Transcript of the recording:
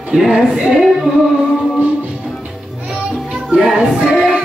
Ya seko. Ya seko.